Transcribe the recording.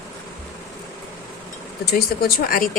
તો જોઈ શકો છો, આ રીતે.